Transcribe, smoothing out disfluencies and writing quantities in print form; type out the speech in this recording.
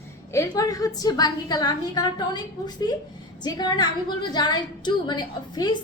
এরপর হচ্ছে বাঙ্গি কালার। আমি এই কালারটা অনেক পরছি, যে কারণে আমি বলবো যারা একটু মানে ফেস